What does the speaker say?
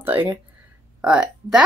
But that